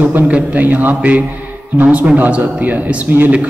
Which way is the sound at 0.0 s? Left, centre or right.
Right.